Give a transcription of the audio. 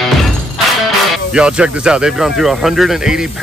Y'all check this out. They've gone through 180